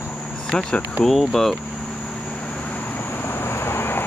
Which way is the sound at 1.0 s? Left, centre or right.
Centre.